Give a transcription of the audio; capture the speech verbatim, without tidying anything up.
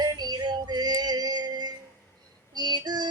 இருந்து இது.